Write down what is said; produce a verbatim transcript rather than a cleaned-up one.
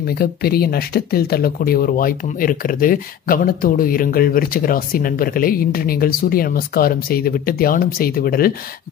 மிகப்பெரிய நஷ்டத்தில் தள்ளக்கூடிய ஒரு வாய்ப்பும் இருக்கிறது. கவனத்தோடு இருங்கள் விருச்சிக ராசி நண்பர்களே. இன்று நீங்கள் சூரிய நமஸ்காரம் செய்துவிட்டு தியானம் செய்துவிடல்.